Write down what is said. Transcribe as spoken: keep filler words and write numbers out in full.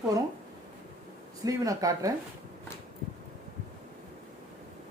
வரும். ஸ்லீவ் நான் காட்டுறேன்.